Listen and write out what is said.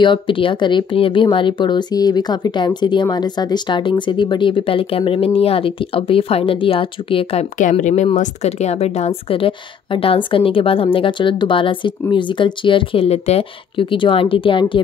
और प्रिया करे, प्रिया भी हमारी पड़ोसी, ये भी काफ़ी टाइम से थी हमारे साथ, स्टार्टिंग से थी, बट ये भी पहले कैमरे में नहीं आ रही थी, अब ये फाइनली आ चुकी है कैमरे में, मस्त करके यहाँ पे डांस कर रहे हैं। और डांस करने के बाद हमने कहा चलो दोबारा से म्यूज़िकल चेयर खेल लेते हैं, क्योंकि जो आंटी थी आंटी।